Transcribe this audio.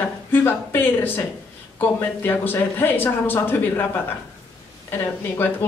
Hyvä perse kommenttia kuin se, että hei, sähän osaat hyvin räpätä. Niin kuin, että.